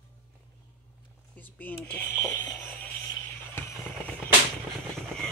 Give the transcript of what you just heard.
He's being difficult.